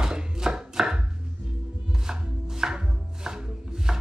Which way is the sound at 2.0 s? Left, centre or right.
Centre.